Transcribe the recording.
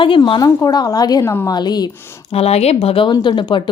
అలాగే మనం కూడా అలాగే నమ్మాలి. అలాగే భగవంతుడిని.